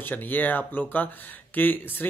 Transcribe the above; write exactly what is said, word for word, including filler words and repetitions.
Question ये है आप लोग का कि श्री।